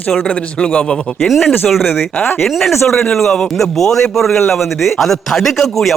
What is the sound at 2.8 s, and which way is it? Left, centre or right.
A man's voice, centre.